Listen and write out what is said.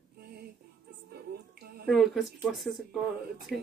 And because buses have got to take.